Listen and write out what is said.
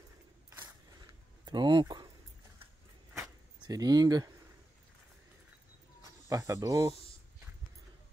Tronco, seringa, apartador.